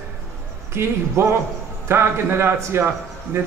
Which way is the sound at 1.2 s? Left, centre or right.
Right.